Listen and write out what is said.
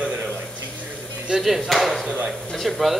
That are like teachers. Yo, James, how old is They're like, That's your brother?